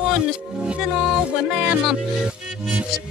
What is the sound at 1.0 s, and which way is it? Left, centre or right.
Music, centre.